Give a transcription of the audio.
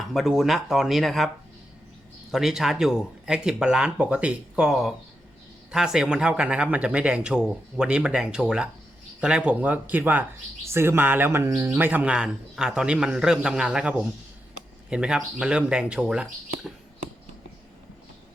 มาดูนะตอนนี้นะครับ ตอนนี้ชาร์จอยู่ Active Balance ปกติก็ถ้าเซลล์มันเท่ากันนะครับ มันจะไม่แดงโชว์ วันนี้มันแดงโชว์ละ ตอนแรกผมก็คิดว่าซื้อมาแล้วมันไม่ทำงาน ตอนนี้มันเริ่มทำงานแล้วครับผม เห็นไหมครับ มันเริ่มแดงโชว์แล้ว